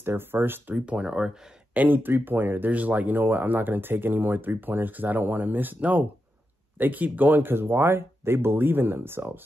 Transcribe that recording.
Their first three-pointer or any three-pointer. They're just like, you know what? I'm not going to take any more three-pointers because I don't want to miss. No, they keep going because why? They believe in themselves.